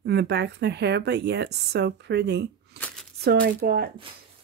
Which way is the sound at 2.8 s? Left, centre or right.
Right.